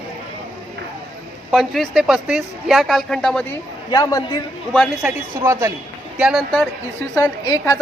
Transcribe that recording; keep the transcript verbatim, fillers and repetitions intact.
पंचवीस ते पस्तीस या कालखंडामध्ये या मंदिर उभारणीसाठी सुरुवात झाली. त्यानंतर इसवी सन एक हजार.